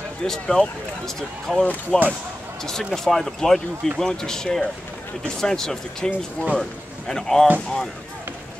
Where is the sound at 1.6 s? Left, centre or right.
Left.